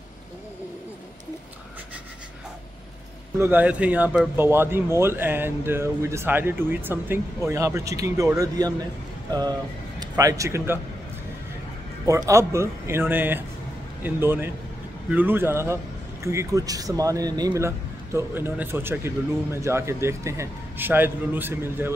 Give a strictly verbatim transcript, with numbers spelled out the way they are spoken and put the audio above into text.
हम लोग आए थे यहाँ पर बवादी mall and we decided to eat something और यहाँ पर चिकन पे ऑर्डर दिया हमने फ्राइड चिकन का। और अब इन्होंने इन दो ने लुलू जाना था क्योंकि कुछ सामान इन्हें नहीं मिला, तो इन्होंने सोचा कि लुलू में जाके देखते हैं, शायद लुलू से मिल जाए।